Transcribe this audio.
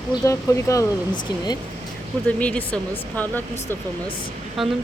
Burada poligallamız yine. Burada Melisa'mız, Parlak Mustafa'mız, Hanım.